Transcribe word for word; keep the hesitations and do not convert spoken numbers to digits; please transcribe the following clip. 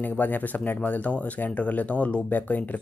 के बाद यहाँ पे सब नेट मार देता हूँ, इसका एंटर कर लेता हूँ और लूप बैक का इंटर।